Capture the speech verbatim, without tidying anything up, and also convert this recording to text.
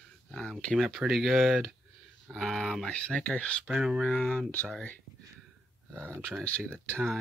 Um, came out pretty good. Um, I think I spent around, sorry, uh, I'm trying to see the time.